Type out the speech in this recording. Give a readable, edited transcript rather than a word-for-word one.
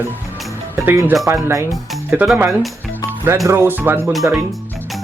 Ito yung Japan line. Ito naman, Red Rose Van Bundaren.